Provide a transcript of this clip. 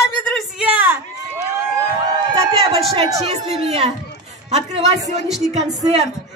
Друзья! Такая большая честь для меня открывать сегодняшний концерт.